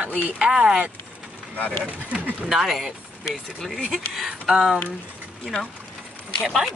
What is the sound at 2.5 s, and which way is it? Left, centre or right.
Speech, centre.